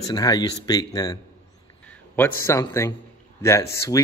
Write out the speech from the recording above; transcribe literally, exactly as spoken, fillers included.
In how you speak then. What's something that sweet?